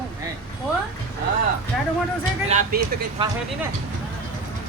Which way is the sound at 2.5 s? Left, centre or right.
Right.